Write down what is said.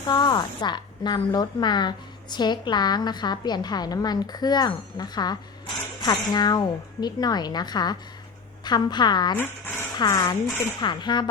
ก็จะนำรถมาเช็คล้างนะคะ เปลี่ยนถ่ายน้ำมันเครื่องนะคะ ขัดเงานิดหน่อยนะคะ ทำผาน เป็นผาน 5